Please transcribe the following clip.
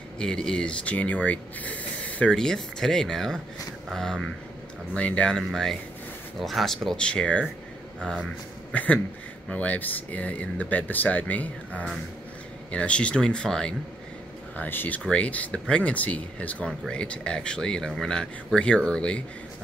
It is January 30th today now. I'm laying down in my little hospital chair. My wife's in the bed beside me. You know, she's doing fine. She's great. The pregnancy has gone great, actually. You know, we're here early.